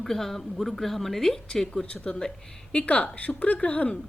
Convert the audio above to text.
గురుగ్రహం అనేది చేకూర్చుతుంది. ఇక శుక్రగ్రహం.